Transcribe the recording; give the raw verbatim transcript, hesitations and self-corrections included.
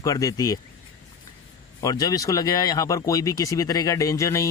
कर देती है। और जब इसको लगेगा यहाँ पर कोई भी किसी भी तरह का डेंजर नहीं।